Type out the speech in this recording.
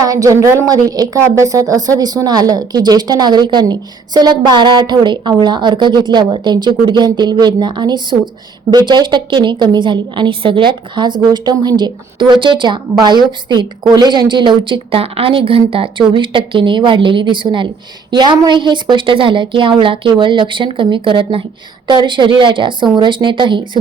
जर्नलमधील एका अभ्यासात असं दिसून आलं की ज्येष्ठ नागरिकांनी सलग 12 आठवडे आवळा अर्क घेतल्यावर त्यांची गुडघ्यांतील वेदना आणि सूज 42%ने कमी झाली. आणि सगळ्यात खास गोष्ट म्हणजे त्वचेच्या बायोप्सीत कोलेजनची लवचिकता आणि घनता 24%ने वाढलेली दिसून आली. यामुळे हे स्पष्ट झालं की आवळा केवळ लक्षण कमी करत नाही, तर शरीराच्या संरचनेतही.